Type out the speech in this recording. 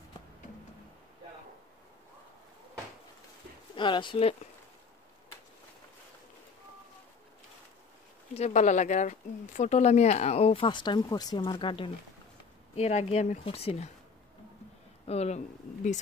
আর আসলে যে ভালা লাগে। আর পটল আমি ও ফার্স্ট টাইম করছি আমার গার্ডেনো, এর আগে আমি করছি না। ও বীজ।